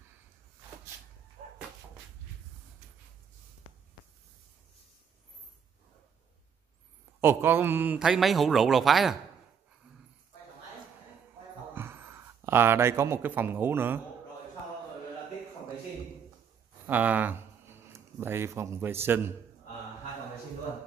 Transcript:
Ồ, có thấy mấy hũ rượu là phái à. À, đây có một cái phòng ngủ nữa. À, đây phòng vệ sinh. À, hai phòng vệ sinh luôn.